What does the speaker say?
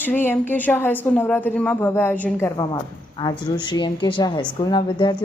શ્રી એમ કે શાહ હાઈસ્કૂલ નવરાત્રિમાં ભવ્ય આયોજન કરવામાં આવ્યું. આજરોજ શ્રી એમ કે શાહ હાઈસ્કૂલના વિદ્યાર્થીઓ.